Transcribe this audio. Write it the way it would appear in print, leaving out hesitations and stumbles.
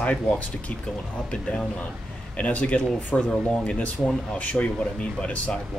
Sidewalks to keep going up and down on. And as I get a little further along in this one, I'll show you what I mean by the sidewalk.